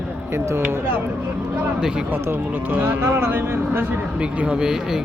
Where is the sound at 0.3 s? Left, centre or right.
Right.